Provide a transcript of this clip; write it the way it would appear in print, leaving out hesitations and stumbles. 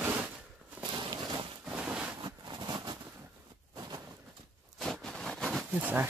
It's